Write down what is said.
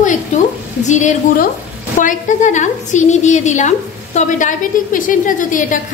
একটু জিরের গুঁড়ো, কয়েকটা দানা চিনি দিয়ে দিলাম। তবে ডায়াবেটিক পেশেন্টরা যদি এটা